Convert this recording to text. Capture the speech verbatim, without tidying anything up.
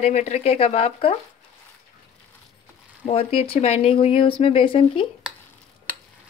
हरे मटर के कबाब का। बहुत ही अच्छी बाइंडिंग हुई है उसमें बेसन की।